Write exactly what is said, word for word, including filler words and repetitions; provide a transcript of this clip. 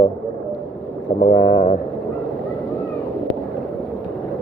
Sa mga.